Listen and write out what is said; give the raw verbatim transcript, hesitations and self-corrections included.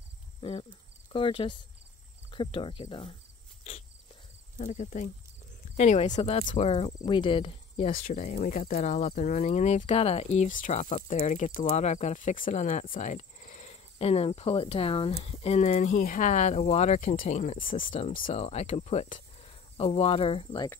Yep, gorgeous. Crypt orchid though. Not a good thing. Anyway, so that's where we did yesterday, and we got that all up and running. And they've got a eaves trough up there to get the water. I've got to fix it on that side and then pull it down. And then he had a water containment system, so I can put a water like